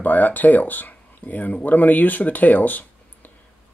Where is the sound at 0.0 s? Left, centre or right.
Left.